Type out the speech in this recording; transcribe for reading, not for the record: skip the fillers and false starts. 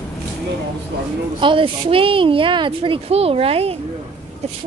No, I noticed. Oh, the swing. Yeah, it's pretty cool, right? Yeah. It's